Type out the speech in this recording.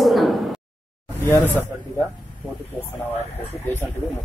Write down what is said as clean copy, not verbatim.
TRS అభ్యర్థిగా పోటీ చేస్తున్న వారితో దేశం టీవీ.